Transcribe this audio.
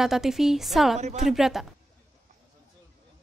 TV, salam Tribrata.